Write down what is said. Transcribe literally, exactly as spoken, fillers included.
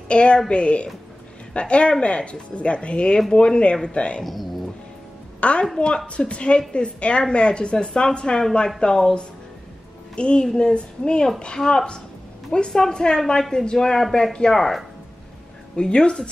Air bed, an air mattress. It's got the headboard and everything. Ooh. I want to take this air mattress, and sometimes like those evenings, me and Pops, we sometimes like to enjoy our backyard. We used to.